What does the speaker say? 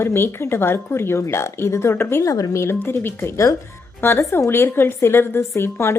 மேற்கண்டவாறு கூறியுள்ளார். இது தொடர்பில் அவர் மேலும் தெரிவிக்கையில், அரசு ஊழியர்கள் சிலரது செயற்பாடு.